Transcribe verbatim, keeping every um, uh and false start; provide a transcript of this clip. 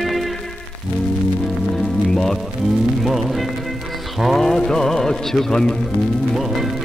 꿈아 꿈아 사라져간 꿈아.